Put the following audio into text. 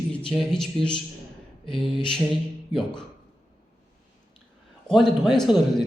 İlke, hiçbir şey yok. O halde doğa yasaları.